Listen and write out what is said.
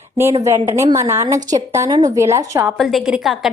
నేను వెంటనే మా నాన్నకు చెప్తాను, నువ్వు ఇలా షాపుల దగ్గరికి అక్కడ.